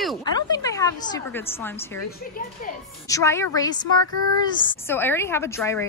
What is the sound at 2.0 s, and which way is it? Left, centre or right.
Speech, left.